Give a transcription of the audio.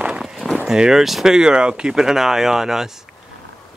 Here's Figaro keeping an eye on us.